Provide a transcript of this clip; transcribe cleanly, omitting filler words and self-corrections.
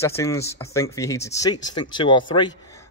Settings, I think, for your heated seats, I think 2 or 3.